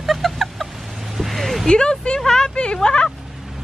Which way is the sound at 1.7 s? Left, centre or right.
Left.